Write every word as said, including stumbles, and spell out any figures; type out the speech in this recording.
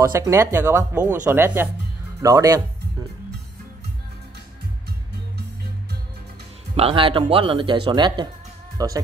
Sắc nét nha các bác, bốn con sò nét nha, đỏ đen. Bản hai trăm oát là nó chạy sò nét nha. Sò sắc.